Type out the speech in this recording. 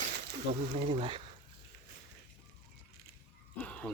ลงเลยดีกว่า